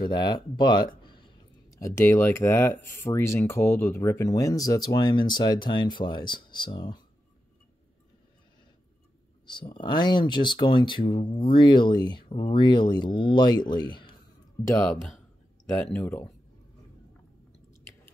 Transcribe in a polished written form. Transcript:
For that, but a day like that, freezing cold with ripping winds, that's why I'm inside tying flies. So I am just going to really, really lightly dub that noodle.